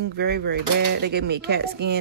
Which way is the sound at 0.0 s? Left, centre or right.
Right.